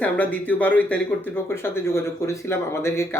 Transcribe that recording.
আমরা দ্বিতীয়বারও ইতালি কর্তৃপক্ষের সাথে যোগাযোগ করেছিলাম, আমাদেরকে।